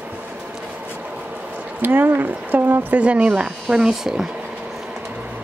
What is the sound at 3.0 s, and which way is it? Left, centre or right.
Speech, centre.